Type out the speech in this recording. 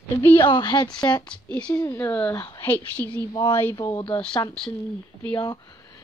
The VR headset, this isn't the HTC Vive or the Samsung VR.